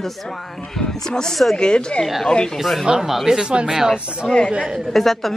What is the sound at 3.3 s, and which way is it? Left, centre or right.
Speech, right.